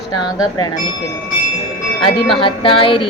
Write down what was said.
സാഷ്ടാംഗം പ്രണമിക്കുന്നു. അതിമഹത്തായ.